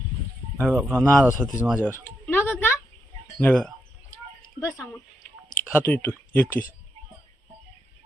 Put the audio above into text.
अरे बाबा, नाराज होतीस माझ्यावर. नग का? नाही. बसा मग. खातोय तू एकटीच.